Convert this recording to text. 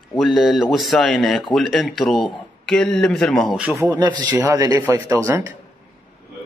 وال scenic وال intro كل مثل ما هو. شوفوا نفس الشيء، هذا ال A 5000.